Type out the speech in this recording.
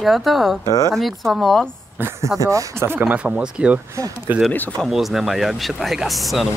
Eu tô. Hã? Amigos famosos. Adoro. Você tá ficando mais famoso que eu. Quer dizer, eu nem sou famoso, né, mas a bicha tá arregaçando.